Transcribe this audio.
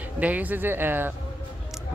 দেখা গেছে যে।